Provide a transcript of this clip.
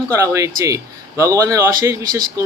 করা হয়েছে। ভগবানের অশেষ বিশেষ।